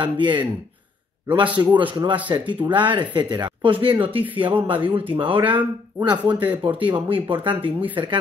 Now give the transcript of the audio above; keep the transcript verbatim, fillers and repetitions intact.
También lo más seguro es que no va a ser titular, etcétera. Pues bien, noticia bomba de última hora, una fuente deportiva muy importante y muy cercana.